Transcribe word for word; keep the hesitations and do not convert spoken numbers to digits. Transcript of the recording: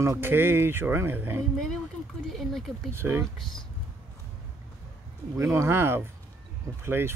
No cage or anything. Maybe, maybe we can put it in like a big See? Box. We don't have a place.